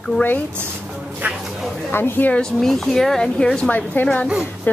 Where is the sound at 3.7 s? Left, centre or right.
Left.